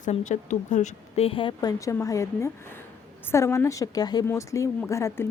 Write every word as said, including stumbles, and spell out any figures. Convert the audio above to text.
चमचा तूप घालू शकते. हे पंचमहायज्ञ सर्वांना शक्य आहे. मोस्टली घरातील.